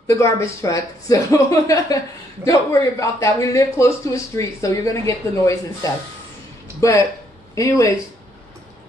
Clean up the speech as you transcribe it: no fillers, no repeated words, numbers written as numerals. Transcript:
The garbage truck. So don't worry about that. We live close to a street, so you're gonna get the noise and stuff. But anyways,